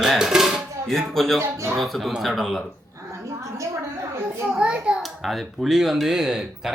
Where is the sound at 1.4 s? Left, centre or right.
Right.